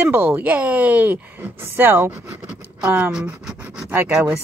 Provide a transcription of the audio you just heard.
Thimble, yay! So, like I was